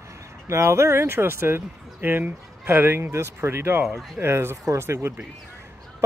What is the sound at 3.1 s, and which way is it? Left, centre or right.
Speech, right.